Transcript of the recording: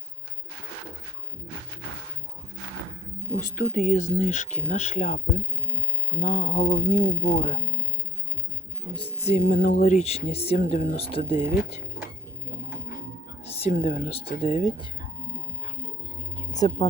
Ось тут є знижки на шляпи, на головні убори. Ось ці минулорічні 7,99. 7,99. Це.